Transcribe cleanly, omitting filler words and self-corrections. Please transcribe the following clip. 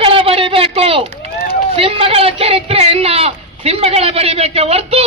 ಬರಿಬೇಕು. ಸಿಂಹಗಳ ಚರಿತ್ರೆಯನ್ನ ಸಿಂಹಗಳ ಬರಿಬೇಕೆ ಹೊರತು.